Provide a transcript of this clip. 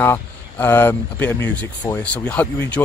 A bit of music for you. So we hope you enjoy.